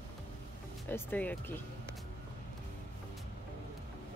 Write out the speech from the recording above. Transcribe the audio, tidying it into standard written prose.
Este de aquí.